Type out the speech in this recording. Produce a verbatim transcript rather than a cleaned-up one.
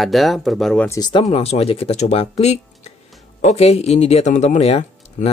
Ada perbaruan sistem, langsung aja kita coba klik. Oke, ini dia teman-teman ya.